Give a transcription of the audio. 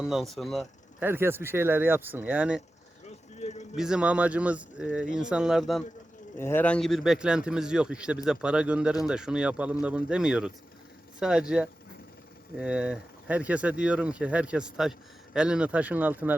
Ondan sonra herkes bir şeyler yapsın. Yani bizim amacımız insanlardan herhangi bir beklentimiz yok. İşte bize para gönderin de şunu yapalım da bunu demiyoruz. Sadece herkese diyorum ki herkes elini taşın altına.